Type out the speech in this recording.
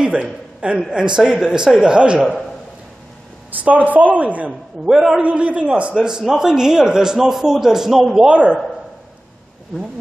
Leaving. And Sayyidah Hajar started following him. Where are you leaving us? There's nothing here. There's no food. There's no water.